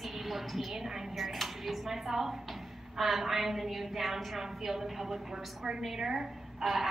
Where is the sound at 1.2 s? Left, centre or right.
Centre.